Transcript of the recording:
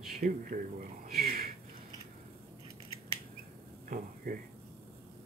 Shoot very well. Oh, okay.